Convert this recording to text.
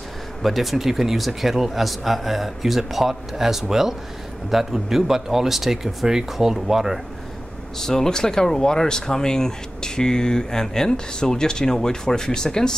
But definitely you can use a kettle as use a pot as well. That would do, but always take a very cold water. So it looks like our water is coming to an end, so we'll just wait for a few seconds.